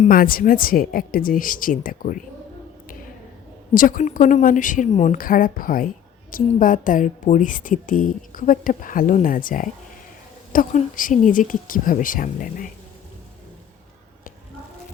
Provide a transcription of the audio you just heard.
মাঝে মাঝে একটা জিনিস চিন্তা করি, যখন কোনো মানুষের মন খারাপ হয় কিংবা তার পরিস্থিতি খুব একটা ভালো না যায়, তখন সে নিজেকে কিভাবে সামলে নেয়।